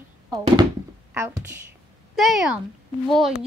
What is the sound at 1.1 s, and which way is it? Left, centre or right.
Speech, centre.